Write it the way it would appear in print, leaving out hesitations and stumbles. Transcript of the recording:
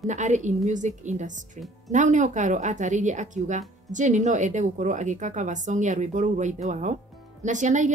Na arĩ in music industry. Na hau nĩho Caro atarĩirie akiuga Jane no ende gũkorwo agĩka cover song ya rwĩmbo rũu rwa ithe wao na ciana iria.